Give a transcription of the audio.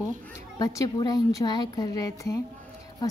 बच्चे पूरा एंजॉय कर रहे थे। और।